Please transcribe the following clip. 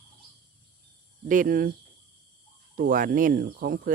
เด่นตัวเน้นของเพิ่น